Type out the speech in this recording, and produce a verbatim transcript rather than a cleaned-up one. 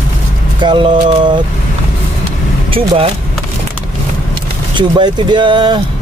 Kalau cuba, cuba itu dia.